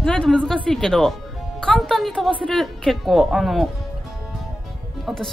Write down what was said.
意外と難しいけど、簡単に飛ばせる。結構、私。